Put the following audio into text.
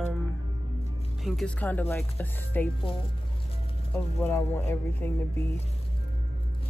Pink is kind of like a staple of what I want everything to be.